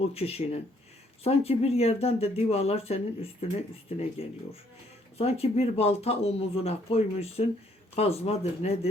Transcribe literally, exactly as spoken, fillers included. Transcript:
Bu kişinin. Sanki bir yerden de divalar senin üstüne üstüne geliyor. Sanki bir balta omuzuna koymuşsun, kazmadır nedir?